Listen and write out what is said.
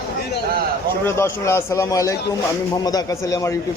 সুপ্রিয় দর্শক, আসসালামু আলাইকুম। আমি মোহাম্মদ আকাশ আলী, আমার ইউটিউব।